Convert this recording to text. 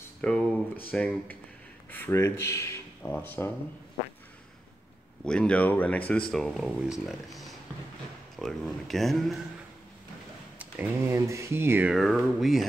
Stove, sink, fridge, awesome. Window right next to the stove, always nice. Living room again. And here we